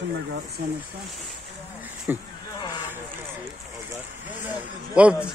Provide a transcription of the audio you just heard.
Sanırsam. Bak.